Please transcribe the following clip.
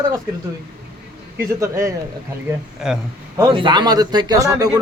কথা কস তুই কিছু তোর এ খালি গে। আমাদের থেকে শতগুণ।